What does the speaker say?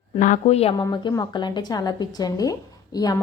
నాకు ఈ అమ్మమ్మకి మొక్కలంటే చాలా పిచ్చండి. ఈ అమ్మ.